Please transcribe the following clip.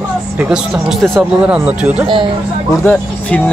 Pegasus'ta hostes ablalar anlatıyordu. Evet. Burada filmler.